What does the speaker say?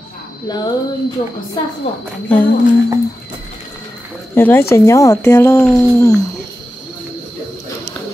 Lỡ chùa có xa xuống. Lấy chị nhỏ ở tia luôn.